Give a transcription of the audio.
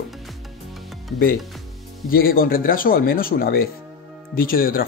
B. Llegue con retraso al menos una vez. Dicho de otra